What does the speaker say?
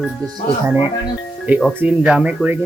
উদ্দেশ্যে এখানে এই অক্সিজেন ড্রামে করে।